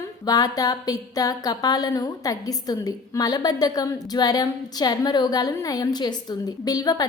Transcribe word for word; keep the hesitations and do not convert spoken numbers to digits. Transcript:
వాత, పిత్త, కపాలను తగ్గిస్తుంది. మలబద్ధకం, జ్వరం, చర్మ రోగాలను నయం చేస్తుంది. బిల్వ.